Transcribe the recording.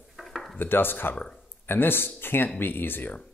The dust cover. And this can't be easier.